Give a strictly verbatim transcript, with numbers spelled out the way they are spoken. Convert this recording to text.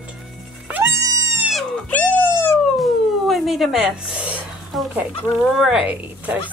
Ooh, I made a mess. Okay, great. I